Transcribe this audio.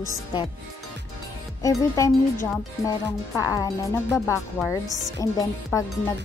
Step. Every time we jump, merong paa na nagba-backwards, and then pag nag